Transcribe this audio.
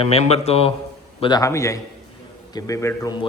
Member તો બધા હામી જાય કે બે બેડરૂમ.